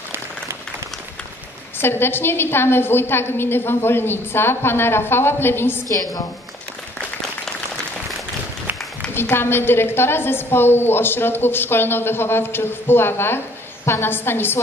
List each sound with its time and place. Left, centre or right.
1.8 s a woman's voice: left
9.1 s a woman's voice: left